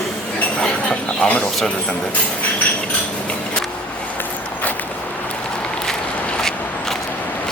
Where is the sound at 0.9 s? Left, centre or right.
Left.